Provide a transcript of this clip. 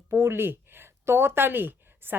Fully, totally. Sa